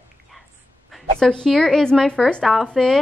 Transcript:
Yes. So here is my first outfit.